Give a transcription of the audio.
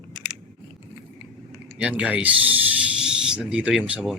Yan guys, nandito yung sabon.